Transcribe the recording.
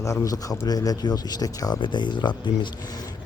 Dualarımızı kabul eyle diyoruz. İşte Kabe'deyiz Rabbimiz.